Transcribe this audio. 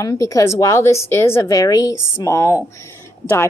Because while this is a very small die